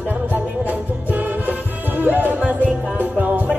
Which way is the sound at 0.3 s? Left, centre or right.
Right.